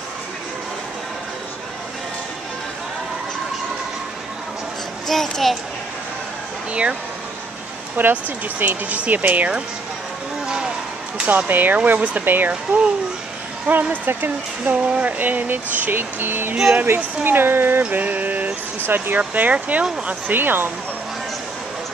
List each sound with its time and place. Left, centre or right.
5.0 s a child's voice: centre
6.7 s speech: right
8.0 s speech: right
10.4 s a sound: centre
11.2 s speech: right
12.3 s speech: right
13.7 s speech: right
14.9 s speech: right
15.1 s speech: right
17.9 s mantra: right
18.9 s speech: right
19.1 s speech: right
20.2 s speech: right